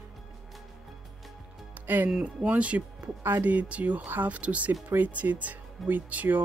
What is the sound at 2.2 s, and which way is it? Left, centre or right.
Speech, right.